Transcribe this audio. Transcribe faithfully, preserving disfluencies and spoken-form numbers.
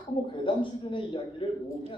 뭐 괴담 수준의 이야기를 모으면.